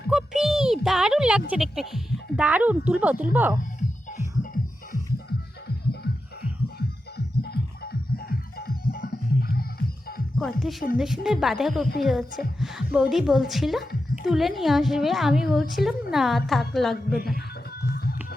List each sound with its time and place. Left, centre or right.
0.1 s a sound: centre
2.3 s a woman's voice: centre
8.1 s music: left
10.3 s a woman's voice: centre